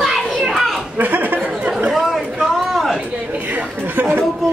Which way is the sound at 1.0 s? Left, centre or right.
Right.